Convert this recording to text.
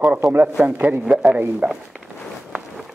Akaratom lettem kerítve ereimben.